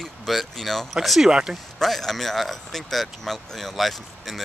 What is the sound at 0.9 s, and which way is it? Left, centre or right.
Speech, centre.